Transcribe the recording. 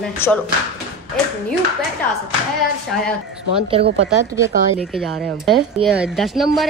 चलो एक न्यू पेट आ सकता है यार शायद। उस्मान तेरे को पता है तुझे कहाँ लेके जा रहे हैं हम? ये 10 नंबर।